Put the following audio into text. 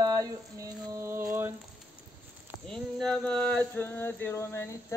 يؤمنون. إنما تنذر من.